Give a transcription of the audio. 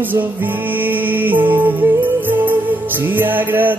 Ouvir, te agradecer.